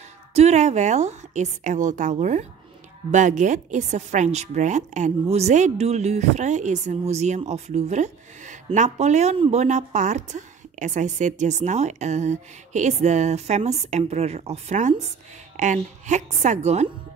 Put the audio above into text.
Tour Eiffel is Eiffel Tower. Baguette is a French bread, and Musée du Louvre is a museum of Louvre. Napoleon Bonaparte, as I said just now, he is the famous emperor of France. And hexagon